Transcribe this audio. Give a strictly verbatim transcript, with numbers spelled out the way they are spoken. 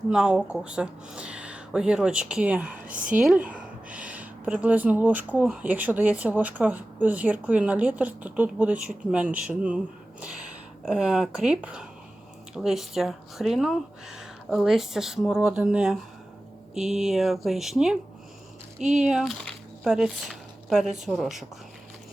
На око все. Огірочки, сіль, приблизно ложку. Якщо дається ложка з гіркою на літр, то тут буде чуть менше. Ну, е, кріп, листя хріну, листя смородини і вишні, і перець, перець горошок.